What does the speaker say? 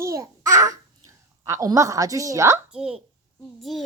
아, 엄마가 아저씨야?